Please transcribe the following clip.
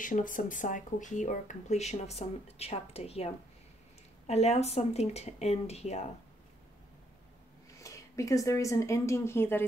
Of some cycle here or a completion of some chapter here. Allow something to end here, because there is an ending here that